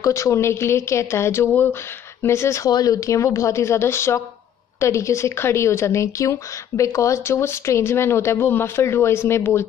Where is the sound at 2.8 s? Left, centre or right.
Left.